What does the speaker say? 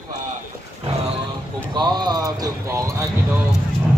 Và cũng có trường bộ Aikido.